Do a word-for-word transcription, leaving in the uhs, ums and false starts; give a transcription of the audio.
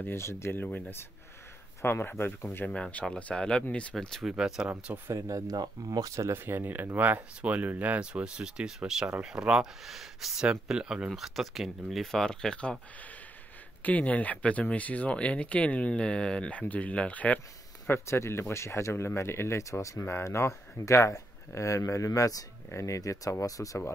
ديال جوج ديال اللوينات. فمرحبا بكم جميعا ان شاء الله تعالى. بالنسبة للتويبات راه متوفرين عندنا مختلف يعني الأنواع، سواء le lin، سواء السوستي، سواء الشعر الحرة في ال simple أو المخطط، كاين المليفه الرقيقة، كاين يعني الحبة demi-saison، يعني كاين الحمد لله الخير. فبالتالي اللي بغى شي حاجة ولا ما عليه الا يتواصل معنا. كاع المعلومات يعني ديال التواصل سواء.